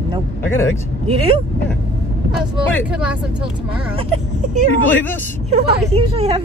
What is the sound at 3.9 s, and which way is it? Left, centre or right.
A woman's voice, centre.